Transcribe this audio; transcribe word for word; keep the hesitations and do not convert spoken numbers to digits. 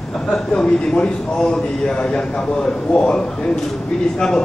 After we demolish all the uh, yang cover the wall, then we discover.